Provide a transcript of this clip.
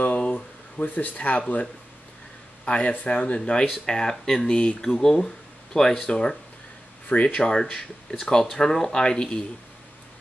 So with this tablet, I have found a nice app in the Google Play Store, free of charge. It's called Terminal IDE.